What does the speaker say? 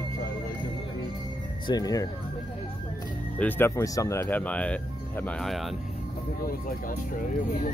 Try like different foods. Same here. There's definitely some that I've had my eye on. I think it was like Australia.